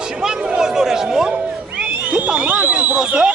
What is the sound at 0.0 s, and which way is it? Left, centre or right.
Chatter, centre.